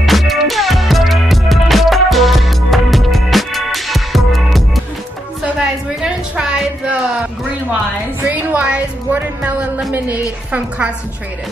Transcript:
So guys, we're gonna try the Greenwise watermelon lemonade from Concentrated.